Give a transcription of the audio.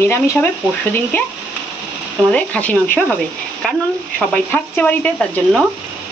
নিরামিষ হবে, পরশু দিনকে তোমাদের খাসি মাংস হবে, কারণ সবাই থাকছে বাড়িতে, তার জন্য।